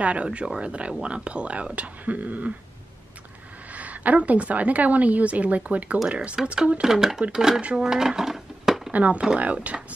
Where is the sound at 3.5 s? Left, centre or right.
Right.